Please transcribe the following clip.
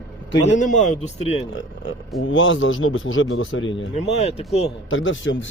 У мене немає удостоверення. У вас должно быть служебное удостоверение. Немає такого. Тогда все.